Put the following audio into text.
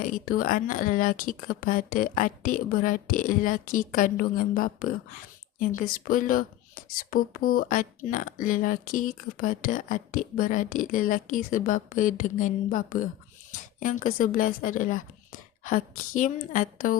Iaitu anak lelaki kepada adik-beradik lelaki kandungan bapa. Yang ke-10, sepupu anak lelaki kepada adik-beradik lelaki sebapa dengan bapa. Yang ke-11 adalah hakim atau